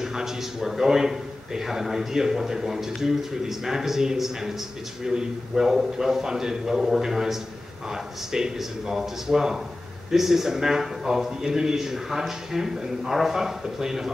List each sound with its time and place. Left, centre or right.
0.0 s speech: centre